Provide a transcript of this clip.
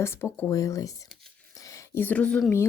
Заспокоїлись і зрозуміли.